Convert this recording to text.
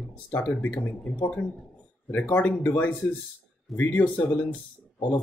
started becoming important. Recording devices, video surveillance, all of